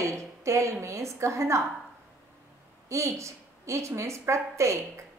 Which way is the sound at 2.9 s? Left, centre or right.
Right.